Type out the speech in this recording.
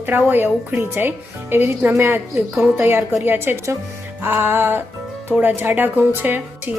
હોય એ ઉખડી જાય એવી રીતના મેં આ ઘઉં તૈયાર કર્યા છે. જો, આ થોડા જાડા ઘઉં છે. પછી.